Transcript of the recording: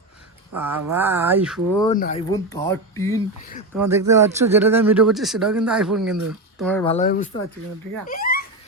বাবা, আইফোন 13। তোমরা দেখতে পাচ্ছ, যেটাতে আমি ভিডিও করছি সেটাও কিন্তু আইফোন, কিন্তু তোমরা ভালোভাবে বুঝতে পারছো কিন্তু, ঠিক আছে?